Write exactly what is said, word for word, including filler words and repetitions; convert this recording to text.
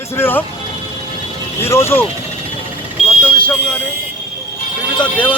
శ్రీరామ్. ఈరోజు లడ్డు విషయం కానీ వివిధ దేవ.